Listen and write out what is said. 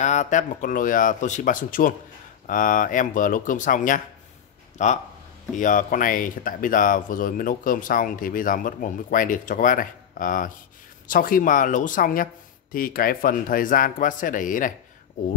Test một con nồi Toshiba xương chuông. Em vừa nấu cơm xong nhá. Đó, thì con này hiện tại bây giờ vừa rồi mới nấu cơm xong thì bây giờ mới quay được cho các bác này. Sau khi mà nấu xong nhá, thì cái phần thời gian các bác sẽ để ý này, ủ.